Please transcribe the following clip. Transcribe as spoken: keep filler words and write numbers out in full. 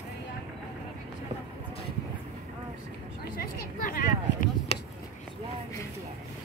Așa.